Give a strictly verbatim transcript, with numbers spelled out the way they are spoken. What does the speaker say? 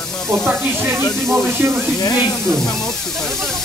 O takiej średnicy może się ruszyć w miejscu.